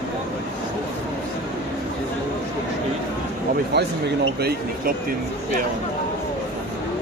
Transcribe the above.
Aber ich weiß nicht mehr genau welchen. Ich glaube den Bären.